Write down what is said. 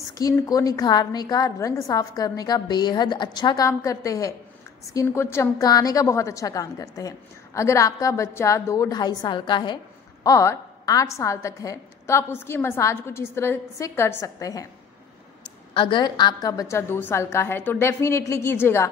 Skin को निखारने का, रंग साफ करने का बेहद अच्छा काम करते हैं, स्किन को चमकाने का बहुत अच्छा काम करते हैं। अगर आपका बच्चा 2-2.5 साल का है और 8 साल तक है तो आप उसकी मसाज कुछ इस तरह से कर सकते हैं। अगर आपका बच्चा 2 साल का है तो डेफिनेटली कीजिएगा।